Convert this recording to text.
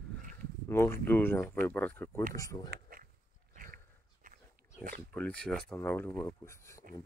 Нож должен выбрать какой-то, что ли. Если полиция останавливает, пусть не.